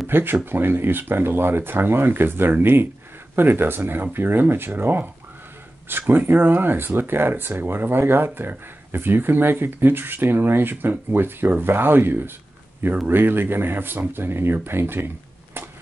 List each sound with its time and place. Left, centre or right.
0.1 s speech: right